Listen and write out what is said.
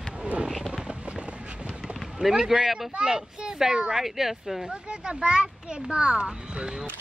Let me grab a float. Stay right there, son. Look at the basketball.